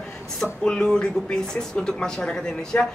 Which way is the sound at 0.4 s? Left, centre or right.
Centre.